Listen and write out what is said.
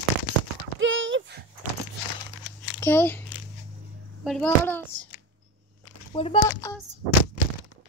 Beep. Okay. What about us? What about us?